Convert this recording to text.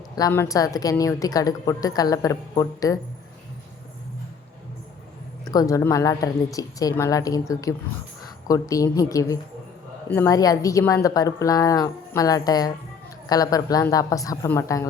Lemon சாதத்துக்கு எண்ணெயை ஊற்றி கடுகு போட்டு கடலப்பருப்பு போட்டு கொஞ்சோண்டு மல்லாட்டை இருந்துச்சு. சரி மல்லாட்டையும் தூக்கி கொட்டி இன்றைக்கி இந்த மாதிரி அதிகமாக இந்த பருப்புலாம் மல்லாட்டை கடலப்பருப்புலாம் இருந்தால் அப்பா சாப்பிட மாட்டாங்க.